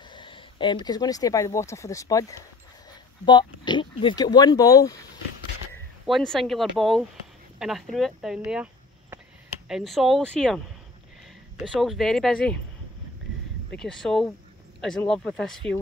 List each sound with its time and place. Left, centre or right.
0.1 s speech: centre
6.0 s speech: centre
9.7 s speech: centre
11.6 s speech: centre
13.7 s speech: centre